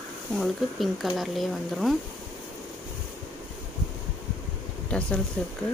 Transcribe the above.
உங்களுக்கு பிங்க் கலர்லேயே வந்துடும். டசல்ஸ் இருக்குது.